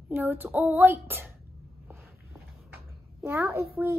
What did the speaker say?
Now it's all white. Now if we